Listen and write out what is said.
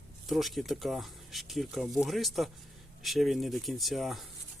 Трошки така шкірка бугриста, ще він не до кінця.